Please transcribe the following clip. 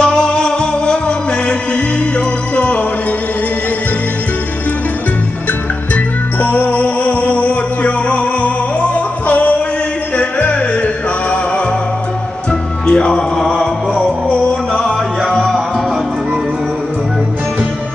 雨日よそに包丁研いでた野暮なやつ。